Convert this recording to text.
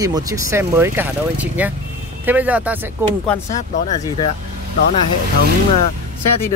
Một chiếc xe mới cả đâu anh chị nhé. Thế bây giờ ta sẽ cùng quan sát đó là gì thôi ạ? Đó là hệ thống xe thì.